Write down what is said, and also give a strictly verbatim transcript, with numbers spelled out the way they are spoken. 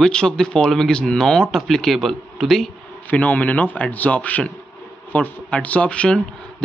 Which of the following is not applicable to the phenomenon of adsorption? For adsorption,